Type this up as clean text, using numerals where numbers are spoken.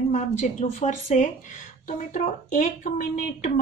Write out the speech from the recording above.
માપ જેટલું ફરશે. તો મિત્રો, 1 મિનિટમાં.